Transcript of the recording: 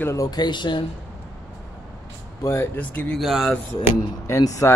Location, but just give you guys an insight.